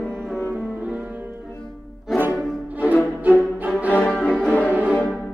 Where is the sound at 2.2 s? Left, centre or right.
Right.